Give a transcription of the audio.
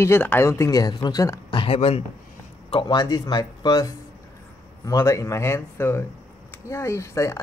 I don't think they have suspension. I haven't got one. This is my first model in my hand, so yeah, it's like.